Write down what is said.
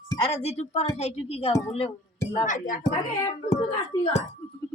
আরে যেটুক পারো সেইটুকুই গাও বলে। আরে একটু তো গাতি হয়।